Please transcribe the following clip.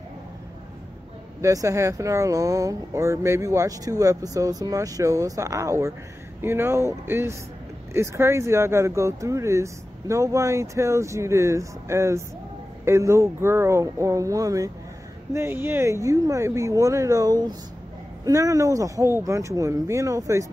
That's a half an hour long, or maybe watch 2 episodes of my show. It's an hour. You know, it's crazy I got to go through this. Nobody tells you this as a little girl or a woman. That, yeah, you might be one of those. Now I know it's a whole bunch of women being on Facebook.